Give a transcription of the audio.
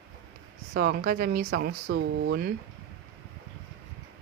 2ก็จะมี20